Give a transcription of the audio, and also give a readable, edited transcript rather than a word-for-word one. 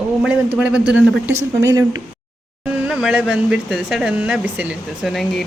ಓ, ಮಳೆ ಬಂತು, ಮಳೆ ಬಂತು. ನನ್ನ ಬಟ್ಟೆ ಸ್ವಲ್ಪ ಮೇಲೆ ಉಂಟು. ಸಣ್ಣ ಮಳೆ ಬಂದುಬಿಡ್ತದೆ, ಸಡನ್ನ ಬಿಸಿಲಿರ್ತದೆ. ಸೊ ನನಗೆ.